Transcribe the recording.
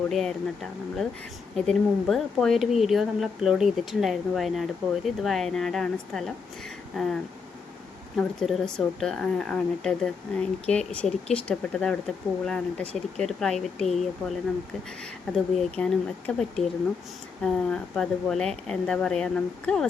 കൂടിയായിരുന്നു കേട്ടോ. നമ്മൾ ഇതിന് മുമ്പ് പോയൊരു വീഡിയോ നമ്മൾ അപ്ലോഡ് ചെയ്തിട്ടുണ്ടായിരുന്നു, വയനാട് പോയത്. ഇത് വയനാടാണ് സ്ഥലം. അവിടുത്തെ ഒരു റിസോർട്ട് ആണ് കേട്ടോ ഇത്. എനിക്ക് ശരിക്കും ഇഷ്ടപ്പെട്ടത് അവിടുത്തെ പൂളാണ് കേട്ടോ. ശരിക്കും ഒരു പ്രൈവറ്റ് ഏരിയ പോലെ നമുക്ക് അത് ഉപയോഗിക്കാനും ഒക്കെ പറ്റിയിരുന്നു. അപ്പോൾ അതുപോലെ എന്താ പറയുക, നമുക്ക്.